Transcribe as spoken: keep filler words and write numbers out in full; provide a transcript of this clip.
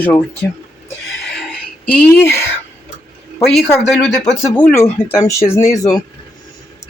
Жовті. І поїхав до Люди по цибулю, і там ще знизу.